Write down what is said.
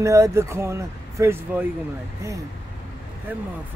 In the other corner, first of all, you're gonna be like, damn, that motherfucker.